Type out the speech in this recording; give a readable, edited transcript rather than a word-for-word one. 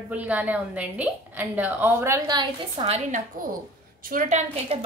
గానే ఉందండి. అండ్ ఓవరాల్గా అయితే సారీ నాకు చూడటానికి అయితే.